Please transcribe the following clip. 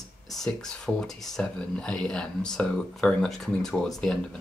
6:47 a.m., so very much coming towards the end of a